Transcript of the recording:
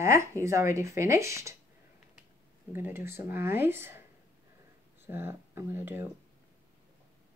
He's already finished. I'm going to do some eyes. So I'm going to do